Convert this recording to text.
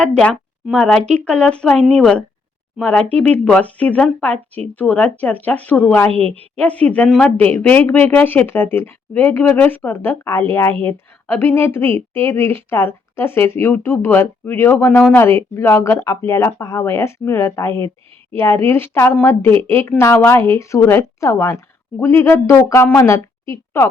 सध्या मराठी कलर्स वाहिनीवर Marathi big boss season 5ची जोरात चर्चा सुरू आहे. या सीझनमध्ये वेगवेगळ्या क्षेत्रातील वेगवेगळे स्पर्धक आले आहेत. अभिनेत्री ते रील स्टार तसेच यूट्यूबवर व्हिडिओ बनवणारे ब्लॉगर आपल्याला पाहावयास मिळत आहेत. या रील स्टारमध्ये एक नाव आहे सूरज चव्हाण. गुलीगत धोका म्हणत टिकटॉक.